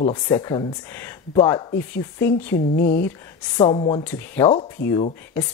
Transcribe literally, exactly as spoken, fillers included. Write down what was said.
Of seconds. But if you think you need someone to help you, especially